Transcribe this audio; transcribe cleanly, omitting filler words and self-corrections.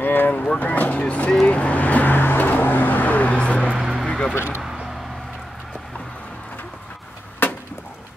And we're going to see this thing. Here you go, Brittany.